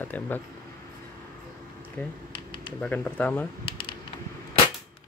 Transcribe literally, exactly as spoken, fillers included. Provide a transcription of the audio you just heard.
Tembak. Oke, tembakan pertama.